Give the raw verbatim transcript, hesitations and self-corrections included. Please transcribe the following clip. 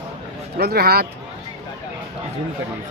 हात. झूम करने.